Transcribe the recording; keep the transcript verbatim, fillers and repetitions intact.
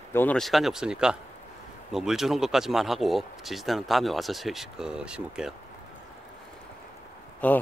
근데 오늘은 시간이 없으니까 뭐 물 주는 것까지만 하고 지지대는 다음에 와서 시, 그 심을게요. 어.